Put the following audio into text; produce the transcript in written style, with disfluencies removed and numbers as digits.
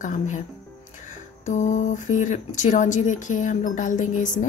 काम है। तो फिर चिरौंजी देखिए हम लोग डाल देंगे इसमें।